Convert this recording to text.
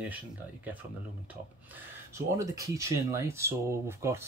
That you get from the Lumintop. So onto the keychain light. So we've got